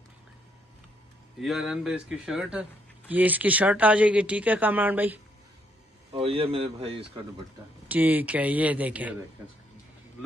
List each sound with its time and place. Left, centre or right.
1.4 s speech: centre
6.1 s speech: right
7.9 s speech: centre